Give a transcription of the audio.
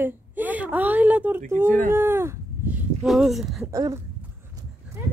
Ay, la tortuga. Vamos a ver.